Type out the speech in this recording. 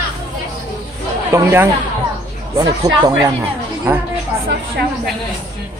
Tom yum. You want to cook tom yum, huh? Huh? Soft shell crab.